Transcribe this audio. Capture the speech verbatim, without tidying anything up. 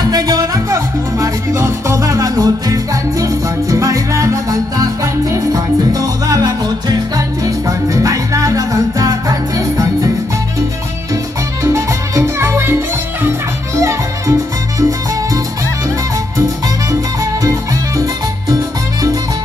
Señora con tu marido toda la noche, bailar la danza, toda la noche, bailar la danza. Y mi abuelita también.